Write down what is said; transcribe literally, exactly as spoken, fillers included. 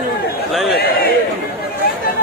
Live.